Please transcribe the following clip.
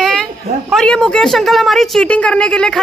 हैं और ये मुकेश अंकल हमारी चीटिंग करने के लिए।